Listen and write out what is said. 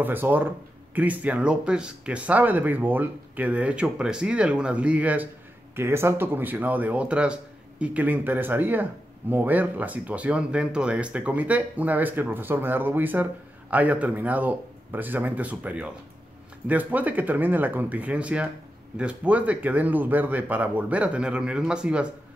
Profesor Cristian López, que sabe de béisbol, que de hecho preside algunas ligas, que es alto comisionado de otras y que le interesaría mover la situación dentro de este comité una vez que el profesor Medardo Huizar haya terminado precisamente su periodo. Después de que termine la contingencia, después de que den luz verde para volver a tener reuniones masivas,